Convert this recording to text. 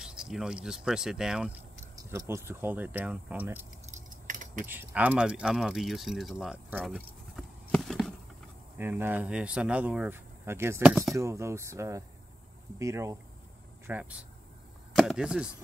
You know, you just press it down. You're supposed to hold it down on it, which I'm gonna be using this a lot probably. And there's another, I guess there's two of those beetle traps. But this is